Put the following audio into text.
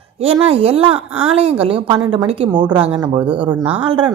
ஏன்னா எல்லா ஆலயங்களையும் 12 மணிக்கு மூடுறாங்கன்னும் பொழுது ஒரு 4:30.